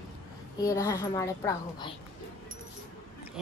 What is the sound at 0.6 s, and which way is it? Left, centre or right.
A child's voice, centre.